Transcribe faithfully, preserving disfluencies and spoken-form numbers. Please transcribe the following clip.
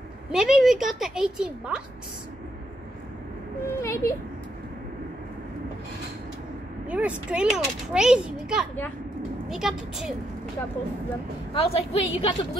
Maybe we got the eighteen bucks? Maybe. We were screaming like crazy. We got Yeah. We got the two. We got both of them. I was like, wait, you got the blue.